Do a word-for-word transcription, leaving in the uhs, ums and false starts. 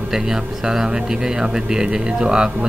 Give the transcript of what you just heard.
होता है यहाँ पे सारा हमें, ठीक है, यहाँ पे दिया जाए जो आँख।